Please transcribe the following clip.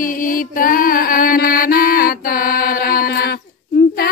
Ita anana tarana.